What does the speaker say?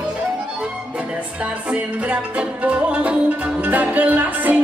De star se îndreaptă pomul, dacă lasă.